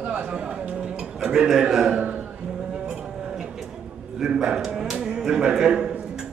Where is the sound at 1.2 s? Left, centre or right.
Centre.